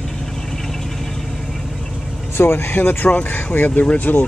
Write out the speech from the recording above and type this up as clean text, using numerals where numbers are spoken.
So in the trunk, we have the original